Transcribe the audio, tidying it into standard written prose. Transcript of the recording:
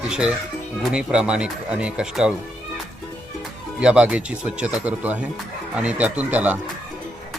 अतिशय गुणी, प्रामाणिक आणि कष्टाळू या बागेची स्वच्छता करतो आहे आणि त्यातून त्याला.